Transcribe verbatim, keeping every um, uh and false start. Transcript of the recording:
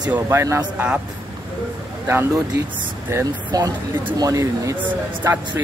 Your Binance app, download it, then fund little money in it, start trading.